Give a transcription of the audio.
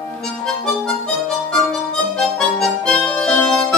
(no speech)